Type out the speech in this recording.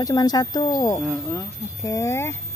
Cuman satu. Oke.